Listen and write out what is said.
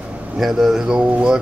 Had his old